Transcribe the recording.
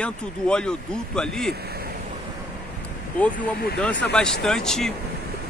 Do oleoduto ali, houve uma mudança bastante.